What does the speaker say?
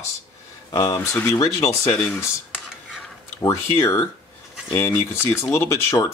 So the original settings were here, and you can see it's a little bit short.